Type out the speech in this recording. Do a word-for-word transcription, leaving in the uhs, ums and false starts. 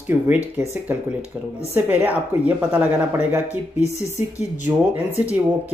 की वेट कैसे कैलकुलेट करोगे। इससे पहले आपको ये पता लगाना पड़ेगा कि P C C की जो डेंसिटी वो।